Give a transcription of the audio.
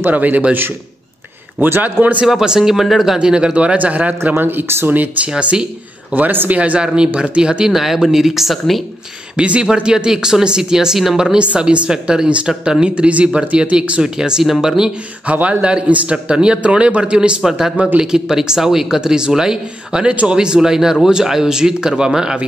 પર અવેલેબલ છે. ગુજરાત ગૌણ સેવા પસંદગી મંડળ ગાંધીનગર દ્વારા જાહેરાત ક્રમાંક 186 વર્ષ 2000ની ભરતી હતી નાયબ નિરીક્ષકની. બીજી ભરતી હતી 187 નંબરની સબ ઇન્સ્પેક્ટર ઇન્સ્ટ્રક્ટરની. ત્રીજી ભરતી હતી 188 નંબરની હવાલદાર ઇન્સ્ટ્રક્ટરની. આ ત્રણેય ભરતીઓની સ્પર્ધાત્મક લેખિત પરીક્ષાઓ 31 જુલાઈ અને 24 જુલાઈના રોજ આયોજિત કરવામાં આવી.